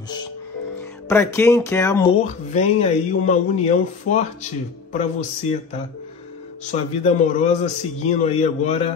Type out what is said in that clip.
Para quem quer amor, vem aí uma união forte para você, tá? Sua vida amorosa seguindo aí agora.